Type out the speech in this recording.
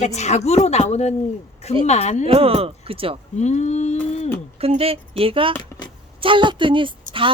그러니까 자구로 나오는 금만. 그죠. 근데 얘가 잘랐더니 다.